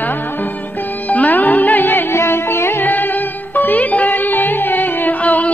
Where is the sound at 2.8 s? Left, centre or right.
Left.